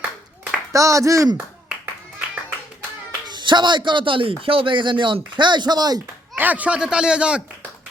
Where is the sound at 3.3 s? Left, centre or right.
Right.